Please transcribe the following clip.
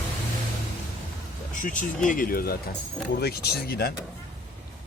Şu çizgiye geliyor zaten. Buradaki çizgiden.